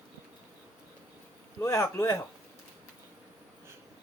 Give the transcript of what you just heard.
লৈ আহক, লৈ আহক।